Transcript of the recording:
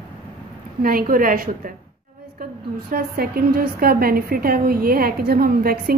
ना ही कोई रैश होता है। इसका दूसरा सेकंड जो इसका बेनिफिट है वो ये है कि जब हम वैक्सिंग।